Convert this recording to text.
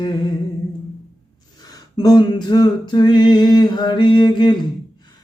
বন্ধু তুই হারিয়ে গেলি।